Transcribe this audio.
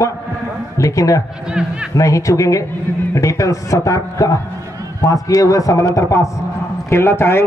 लेकिन नहीं चूकेंगे। डिफेंस सतर्क, पास किए हुए समानांतर पास खेलना चाहेंगे।